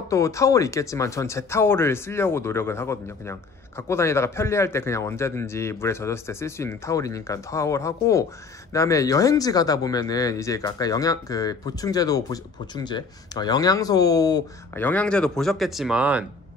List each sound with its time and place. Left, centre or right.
0.1 s speech: centre